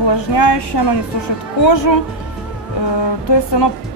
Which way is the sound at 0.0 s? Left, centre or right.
Left.